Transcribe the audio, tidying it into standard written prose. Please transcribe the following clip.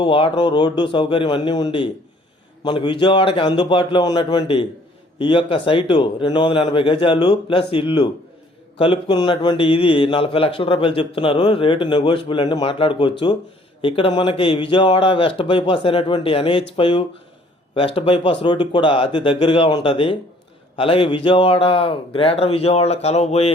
Water, road సౌకర్యం అన్నీ ఉండి మనకు విజయవాడకి అందుబాటులో ఉన్నటువంటి ఈ యొక్క సైటు 280 గజాలు ప్లస్ ఇల్లు కలుపుకున్నటువంటి ఇది 40 లక్షల రూపాయలు చెప్తున్నారు. రేటు నెగోషియబుల్ అండి, మాట్లాడుకోవచ్చు. ఇక్కడ మనకి విజయవాడ వెస్ట్ బైపాస్ అయినటువంటి NH 5 west bypass రోడ్డుకు కూడా అతి దగ్గరగా ఉంటుంది. అలాగే విజయవాడ, గ్రేటర్ విజయవాడలో కలవబోయే.